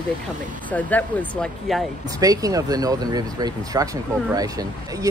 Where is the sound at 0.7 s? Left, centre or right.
Centre.